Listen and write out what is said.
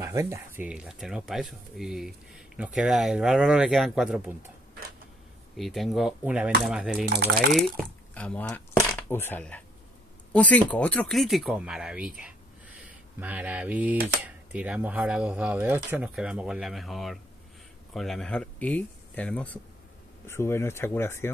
Más vendas, si las tenemos para eso. Y nos queda, el bárbaro le quedan 4 puntos. Y tengo una venda más de lino por ahí. Vamos a usarla. Un 5, otro crítico. Maravilla. Maravilla. Tiramos ahora 2 dados de 8. Nos quedamos con la mejor. Con la mejor. Y tenemos, sube nuestra curación.